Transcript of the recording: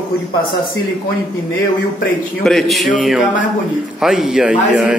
De passar silicone em pneu e o pretinho, Pretinho. O pneu ficar mais bonito. Ai, ai, ai.